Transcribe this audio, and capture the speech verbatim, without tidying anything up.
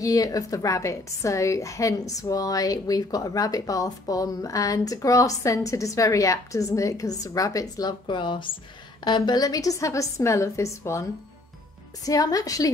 Year of the rabbit, so hence why we've got a rabbit bath bomb, and grass scented is very apt, isn't it? Because rabbits love grass. Um, but let me just have a smell of this one. See, I'm actually